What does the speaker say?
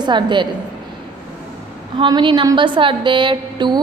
Are there? How many numbers are there? 2.